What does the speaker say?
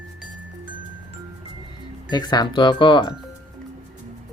เลข 3 ตัวก็